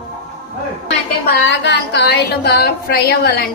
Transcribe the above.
అయితే బాగా ఇంకా ఆయిల్లో బాగా ఫ్రై అవ్వాలండి.